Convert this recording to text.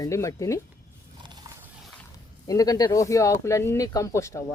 అండి మట్టిని, ఎందుకంటే రోహియో ఆకులన్నీ కంపోస్ట్ అవ్వాలి.